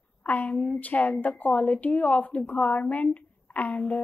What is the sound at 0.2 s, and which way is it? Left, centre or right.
A woman's voice, left.